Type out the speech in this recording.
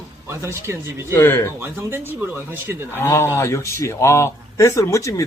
완성시키는 집이지 네. 완성된 집을 완성시키는 데는 아니니까. 아, 역시. 아, 데스를 멋집니다.